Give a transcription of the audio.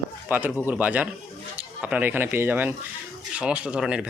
পাথরপুকুর বাজার। আপনারা এখানে পেয়ে যাবেন সমস্ত ধরনের।